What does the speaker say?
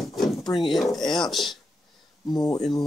Bring it out more in